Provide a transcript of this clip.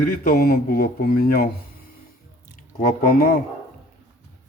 Гріта воно було, поміняв клапана.